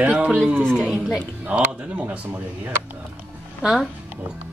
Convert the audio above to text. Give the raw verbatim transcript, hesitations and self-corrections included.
Ditt politiska inlägg. Ja, den är många som har reagerat där. Ja. Och